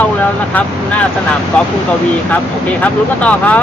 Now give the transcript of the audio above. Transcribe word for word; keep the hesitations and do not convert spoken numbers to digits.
แล้วนะครับ หน้าสนามกอล์ฟคุณกวีครับ โอเคครับลุ้นกันต่อครับ